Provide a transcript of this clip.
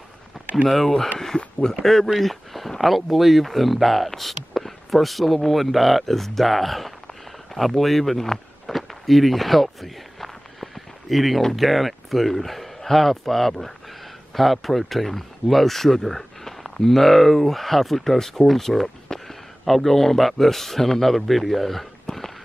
You know, I don't believe in diets. First syllable in diet is die. I believe in eating healthy, eating organic food, high fiber, high protein, low sugar, no high fructose corn syrup. I'll go on about this in another video.